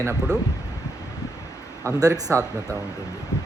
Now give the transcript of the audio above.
అయినప్పుడు అందరికి సాత్మ్యత ఉంటుంది.